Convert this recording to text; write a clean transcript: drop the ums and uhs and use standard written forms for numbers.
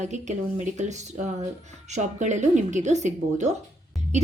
ಕೆಲವೊಂದು ಮೆಡಿಕಲ್ ಶಾಪ್ಗಳಲ್ಲೂ ನಿಮಗಿದು ಸಿಗ್ಬೋದು. ಇದು.